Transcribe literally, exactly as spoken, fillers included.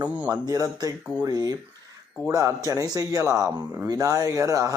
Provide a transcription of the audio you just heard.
மந்திரத்தை கூறி கூட அர்ச்சனை செய்யலாம். விநாயகர்.